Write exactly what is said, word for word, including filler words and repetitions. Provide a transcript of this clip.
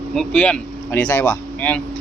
มือเปื้อน อันนี้ใส่บ่ แม่น